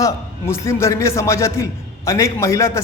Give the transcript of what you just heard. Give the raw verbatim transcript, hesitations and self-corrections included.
मुस्लिम धर्मीय समाजातील अनेक महिला.